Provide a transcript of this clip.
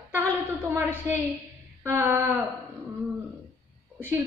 তাহলে তো তোমার সেই শিল্প।